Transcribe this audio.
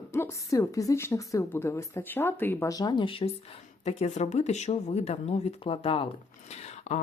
Ну, сил, фізичних сил буде вистачати і бажання щось таке зробити, що ви давно відкладали.